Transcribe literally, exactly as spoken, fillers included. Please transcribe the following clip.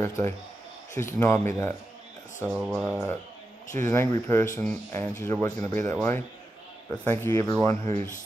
Birthday. She's denied me that. So uh, she's an angry person and she's always gonna be that way. But thank you everyone who's